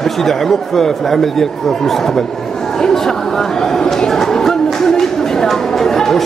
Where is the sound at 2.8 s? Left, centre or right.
Centre.